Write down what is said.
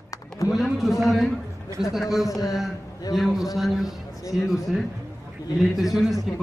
Como ya muchos saben, esta causa lleva unos años haciéndose y la intención es que